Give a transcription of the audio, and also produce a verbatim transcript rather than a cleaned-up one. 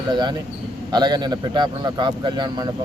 కానీ, అలాగే నిన్న పిఠాపురంలో కాపు కళ్యాణ మండపం.